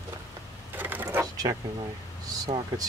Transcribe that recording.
Just checking my sockets.